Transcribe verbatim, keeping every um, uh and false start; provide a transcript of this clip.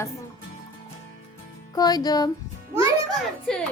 Koydum. Bu araba.